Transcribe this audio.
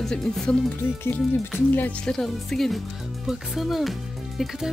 İnsanın buraya gelince bütün ilaçları alası geliyor. Baksana ne kadar.